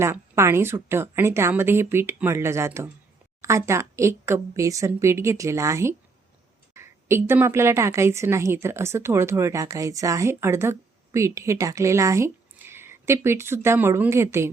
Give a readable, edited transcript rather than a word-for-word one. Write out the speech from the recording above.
पाणी सुटतं आणि त्यामध्ये हे पीठ मळलं जातं. आता 1 कप बेसन पीठ घेतलेलं आहे. एकदम आपल्याला टाकायचं नाही, तर असं थोडं थोडं टाकायचं आहे. अर्ध पीठ हे टाकलेलं आहे. ते पीठसुद्धा मळून घेते.